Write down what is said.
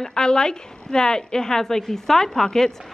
I like that it has like these side pockets.